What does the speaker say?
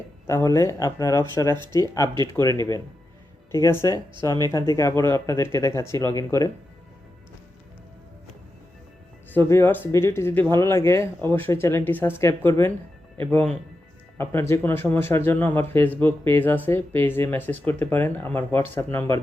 তাহলে আপনার অফস্টার অ্যাপসটি আপডেট করে নেবেন, ঠিক আছে? সো আমি এখান থেকে আবারও আপনাদেরকে দেখাচ্ছি লগ ইন করে। সো ভিউয়ার্স, ভিডিওটি যদি ভালো লাগে অবশ্যই চ্যানেলটি সাবস্ক্রাইব করবেন এবং আপনার যে কোনো সমস্যার জন্য আমার ফেসবুক পেজ আছে, পেজে মেসেজ করতে পারেন, আমার হোয়াটসঅ্যাপ নাম্বার।